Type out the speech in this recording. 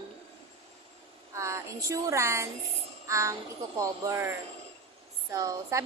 Insurance ang i-cover. So, sabi